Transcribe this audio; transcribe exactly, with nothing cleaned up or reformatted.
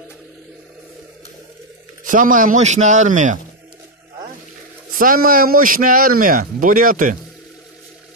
Самая мощная армия. А? Самая мощная армия, буряты.